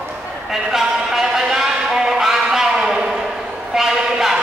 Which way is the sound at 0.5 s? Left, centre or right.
Centre.